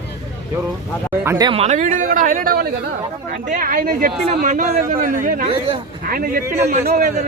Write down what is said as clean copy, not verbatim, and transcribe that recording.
ఎవరు? అంటే మన వీడియోలు కూడా హైలైట్ అవ్వాలి కదా. అంటే ఆయన చెప్పిన మనోవేదన నువ్వేనా? ఆయన చెప్పిన మనోవేదన.